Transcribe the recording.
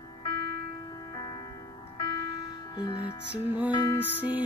Let someone see.